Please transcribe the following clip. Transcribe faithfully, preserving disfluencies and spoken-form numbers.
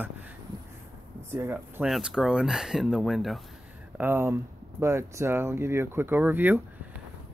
You see, I got plants growing in the window. Um, but uh, I'll give you a quick overview.